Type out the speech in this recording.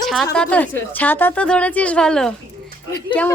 ছাতা তো ধরেছিস ভালো। কেমন?